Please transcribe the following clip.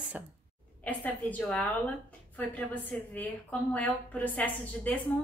Esta videoaula foi para você ver como é o processo de desmontagem.